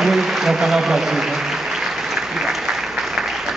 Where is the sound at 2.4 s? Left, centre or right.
Centre.